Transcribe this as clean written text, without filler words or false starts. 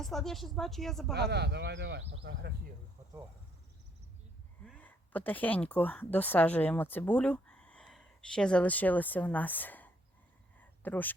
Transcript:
Я щось бачу, я забагато. Да, давай, давай, фотографируй, фотограф. Потихеньку досаджуємо цибулю. Ще залишилося у нас трошки.